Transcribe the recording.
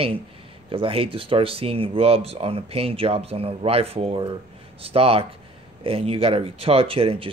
Because I hate to start seeing rubs on the paint jobs on a rifle or stock, and you got to retouch it and just.